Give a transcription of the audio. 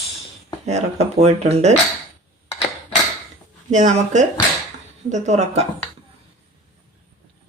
എയറൊക്കെ പോയിട്ടുണ്ട്. ഇനി നമുക്ക് ഇത് തുറക്കാം.